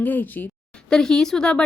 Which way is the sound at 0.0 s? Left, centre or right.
Left.